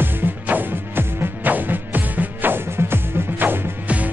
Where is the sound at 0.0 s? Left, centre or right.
Right.